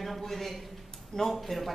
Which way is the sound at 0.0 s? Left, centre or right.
Centre.